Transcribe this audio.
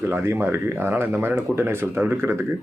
அதிகமாக இருக்குது. அதனால் இந்த மாதிரியான கூட்ட நெரிசல் தவிர்க்கிறதுக்கு.